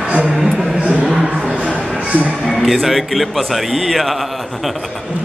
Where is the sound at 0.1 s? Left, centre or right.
Right.